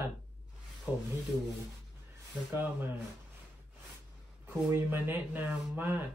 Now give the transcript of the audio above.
ผมให้ดู แล้วก็มา คุยมาแนะนำว่า